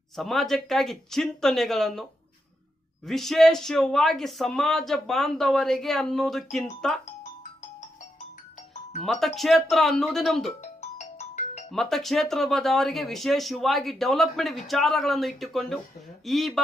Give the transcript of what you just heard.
ಸಮಾಜಕ್ಕಾಗಿ ಚಿಂತನೆಗಳನ್ನು ವಿಶೇಷವಾಗಿ ಸಮಾಜ ಬಾಂಧವರಿಗೆ ಅನ್ನೋದಕ್ಕಿಂತ ಮತಕ್ಷೇತ್ರ ಅನ್ನೋದೇ ನಮ್ದು. ಮತಕ್ಷೇತ್ರದವರಿಗೆ ವಿಶೇಷವಾಗಿ ಡೆವಲಪ್ಮೆಂಟ್ ವಿಚಾರಗಳನ್ನು ಇಟ್ಟುಕೊಂಡು ಈ.